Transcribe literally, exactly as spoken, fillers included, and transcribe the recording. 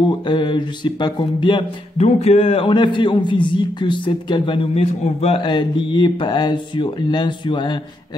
Euh, je sais pas combien. Donc euh, on a fait en physique que cette galvanomètre, on va euh, lier sur l'un sur un.